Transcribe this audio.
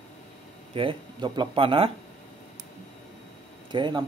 Okey, 28 ah. Okey,